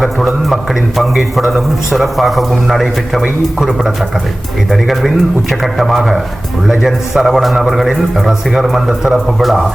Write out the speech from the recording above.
மக்களின் பங்கேற்புடனும் சிறப்பாகவும் நடைபெற்றமை குறிப்பிடத்தக்கது. இந்த நிகழ்வின் உச்சகட்டமாக லெஜண்ட் சரவணன் அவர்களின் ரசிகர் மன்ற திறப்பு விழா.